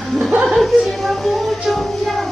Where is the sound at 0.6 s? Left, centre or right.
Centre.